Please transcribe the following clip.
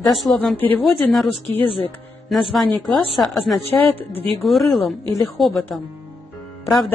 В дословном переводе на русский язык название класса означает «двигаю рылом» или «хоботом». Правда,